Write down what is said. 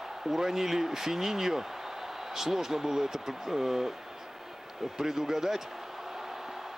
Уронили Фининьо. Сложно было это предугадать.